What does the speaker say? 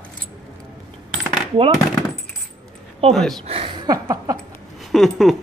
Voila. Open. Nice.